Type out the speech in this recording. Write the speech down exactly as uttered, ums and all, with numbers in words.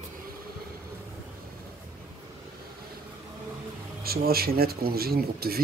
Zoals je net kon zien op de